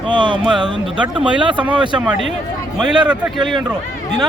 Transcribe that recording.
ಒಂದು ದೊಡ್ಡ ಮಹಿಳಾ ಸಮಾವೇಶ ಮಾಡಿ ಮಹಿಳೆಯರ ಹತ್ರ ಕೇಳಿಕೊಂಡ್ರು. ದಿನ.